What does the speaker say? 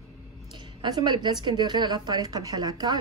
هانتوما البنات كندير غير على الطريقة بحال هكا.